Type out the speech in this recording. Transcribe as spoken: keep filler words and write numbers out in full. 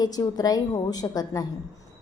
याची उतराई होऊ शकत नाही.